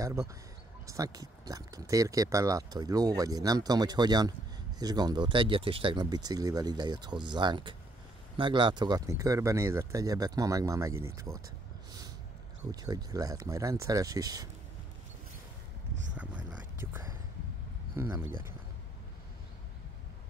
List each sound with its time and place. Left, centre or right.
0.0 s speech: centre
12.8 s speech: centre
16.2 s a sound: centre
17.9 s speech: centre